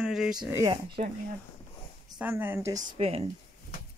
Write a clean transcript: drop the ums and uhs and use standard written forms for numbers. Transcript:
Gonna do, yeah, show me how stand there and do a spin.